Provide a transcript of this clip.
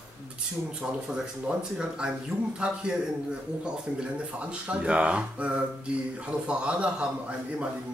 Beziehungen zu Hannover 96 hat einen Jugendtag hier in Oker auf dem Gelände veranstaltet. Ja. Die Hannoveraner haben einen ehemaligen